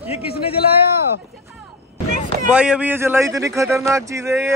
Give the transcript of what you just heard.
ये किसने जलाया भाई? अभी ये जलाई, इतनी खतरनाक चीज है ये।